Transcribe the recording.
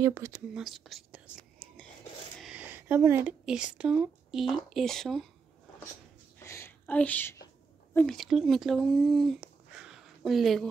Había puesto más cositas. Voy a poner esto y eso. Ay, ay, me clavó un Lego.